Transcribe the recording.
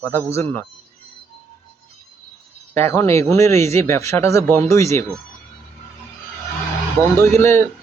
কথা বুঝেন না? তা এখন এগুনের এই যে ব্যবসাটা যে বন্ধ হয়ে যাব, বন্ধ হয়ে গেলে।